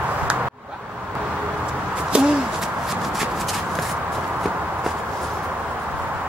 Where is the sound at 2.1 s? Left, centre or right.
Right.